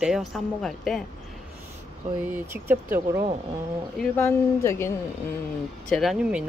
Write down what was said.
때요, 삽목할 때 거의 직접적으로 일반적인 제라늄이.